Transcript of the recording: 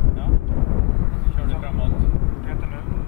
Ja. Och så kör du framåt. Peter nu.